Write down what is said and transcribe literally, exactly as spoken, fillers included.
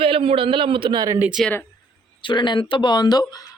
వేల మూడు వందలు అమ్ముతున్నారండి చీర. చూడండి ఎంత బాగుందో.